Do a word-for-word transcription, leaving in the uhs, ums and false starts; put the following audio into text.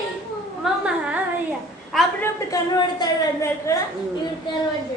మమ్మ అయ్యా అప్పుడప్పుడు కనబడతాడు అన్నారు కూడా, ఇప్పుడు కనబడ్డాడు.